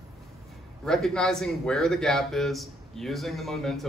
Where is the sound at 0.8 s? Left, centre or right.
Centre.